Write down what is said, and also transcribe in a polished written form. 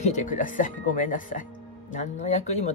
みてください。ごめんなさい。何の役にも。